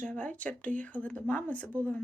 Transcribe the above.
Вже вечір, приїхали до мами, забула вам.